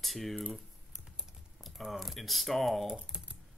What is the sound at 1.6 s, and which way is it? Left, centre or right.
Speech, centre.